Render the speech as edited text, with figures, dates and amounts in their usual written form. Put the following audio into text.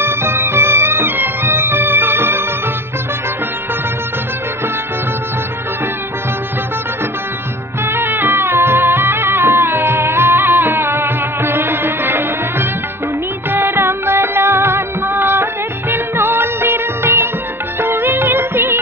புனித ரமலான் மாதத்தில் நோன்பிருந்தேன். புவியில்.